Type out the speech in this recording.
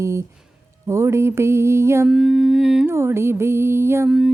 ఒడి బియ్యం ఒడి బియ్యం.